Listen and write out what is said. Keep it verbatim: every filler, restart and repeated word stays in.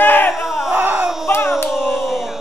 ¡Vamos!